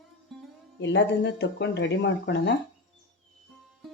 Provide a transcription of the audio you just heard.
ಎಲ್ಲದನ್ನು ತಕ್ಕೊಂಡು ರೆಡಿ ಮಾಡ್ಕೊಳೋಣ.